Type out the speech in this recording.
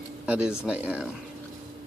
That is like.